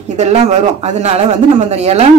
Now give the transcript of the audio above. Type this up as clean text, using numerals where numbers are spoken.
இதெல்லாம் வரும். அதனால வந்து நம்ம அந்த இளம்